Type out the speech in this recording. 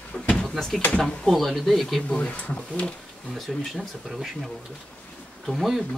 От наскільки там коло людей, які були і на сьогоднішній день це перевищення влади. Тому і ми.